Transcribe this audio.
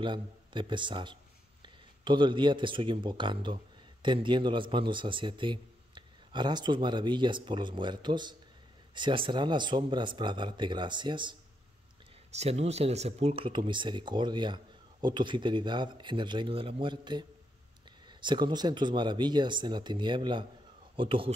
De pesar. Todo el día te estoy invocando, tendiendo las manos hacia ti. ¿Harás tus maravillas por los muertos? ¿Se alzarán las sombras para darte gracias? ¿Se anuncia en el sepulcro tu misericordia o tu fidelidad en el reino de la muerte? ¿Se conocen tus maravillas en la tiniebla o tu